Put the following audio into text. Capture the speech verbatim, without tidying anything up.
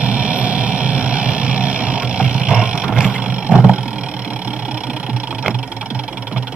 (no speech)